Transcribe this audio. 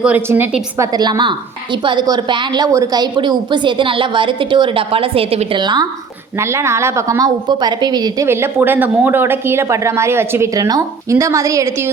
ஒரு சின்ன டிப்ஸ் பார்த்துடலாமா? இப்போ அதுக்கு ஒரு பேனில் ஒரு கைப்பிடி உப்பு சேர்த்து நல்லா வறுத்துட்டு ஒரு டப்பாவில் சேர்த்து விட்டுடலாம். நல்லா நாலா பக்கமாக உப்பு பரப்பி விட்டுட்டு வெள்ளைப்பூடை இந்த மூடோட கீழே படுற மாதிரி வச்சு விட்டுறணும். இந்த மாதிரி எடுத்து.